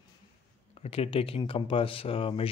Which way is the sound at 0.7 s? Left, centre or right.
Left.